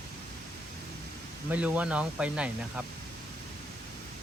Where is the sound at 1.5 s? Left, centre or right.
Centre.